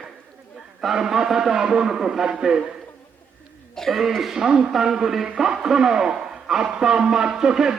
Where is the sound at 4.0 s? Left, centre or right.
Centre.